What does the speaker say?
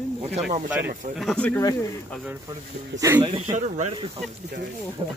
One time I almost shot my foot. I was like right in front of you. You shot it right at the top.